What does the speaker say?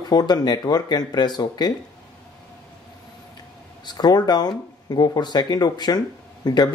For the network and press OK. Scroll down, go for second option,